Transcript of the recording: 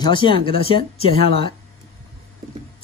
条线给它先剪下来。